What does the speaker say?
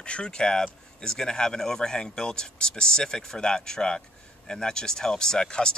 Crew cab is going to have an overhang built specific for that truck, and that just helps